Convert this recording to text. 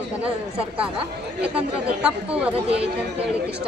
ಸರ್ಕಾರ. ಯಾಕಂದ್ರೆ ಅದು ತಪ್ಪು ವರದಿ ಐತೆ ಅಂತ ಹೇಳಲಿಕ್ಕೆ ಇಷ್ಟ.